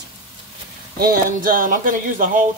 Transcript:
And I'm going to use the whole